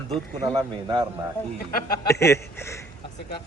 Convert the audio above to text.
दूध कुणाला मिळणार नाही. असं का?